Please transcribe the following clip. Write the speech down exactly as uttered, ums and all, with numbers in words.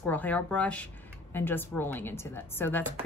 Squirrel hair brush and just rolling into that. So that's